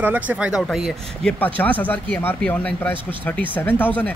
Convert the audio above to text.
अलग से फ़ायदा उठाइए। ये 50,000 की MRP, online price कुछ 37,000 है।